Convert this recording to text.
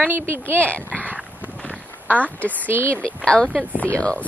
Journey begin. Off to see the elephant seals.